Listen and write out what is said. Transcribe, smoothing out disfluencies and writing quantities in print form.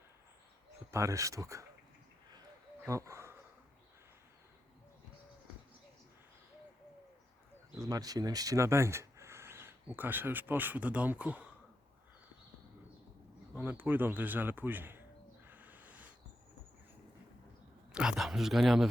Parę sztuk. O. Z Marcinem ścina będzie. Łukasza już poszły do domku. One pójdą wyżej, ale później. Adam, już ganiamy.